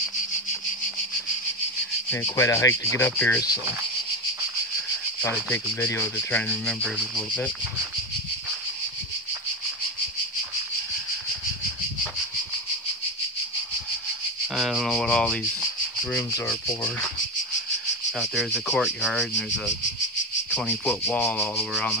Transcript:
We had quite a hike to get up here, so thought I'd take a video to try and remember it a little bit. I don't know what all these rooms are for. Out there is a courtyard, and there's a 20-foot wall all the way around.